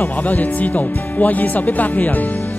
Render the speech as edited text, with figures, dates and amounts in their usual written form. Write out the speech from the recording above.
話俾我哋知道，為義受逼迫嘅人。